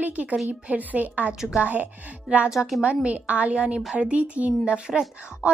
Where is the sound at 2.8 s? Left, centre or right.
Right.